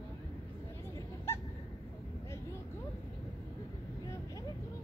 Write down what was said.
You are good. You are very good.